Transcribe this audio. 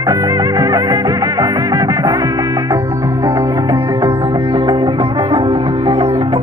(no speech)